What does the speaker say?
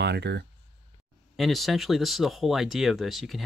Monitor. And essentially, this is the whole idea of this. You can